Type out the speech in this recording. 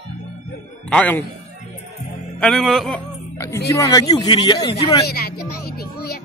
啊用，按呢我，伊这摆共扭起来啊，伊这摆。这摆一直开啊。